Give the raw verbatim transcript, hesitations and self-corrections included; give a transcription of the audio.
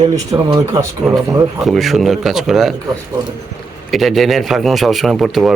স্টোনের মধ্যে কাজ করা আপনার। খুবই সুন্দর কাজ করা। কাজ পাবেন। এটা day night function সবসময় পড়তে পারবেন।